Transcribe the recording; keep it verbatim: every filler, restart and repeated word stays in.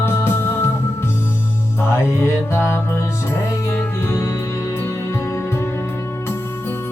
나의 남은 생애니.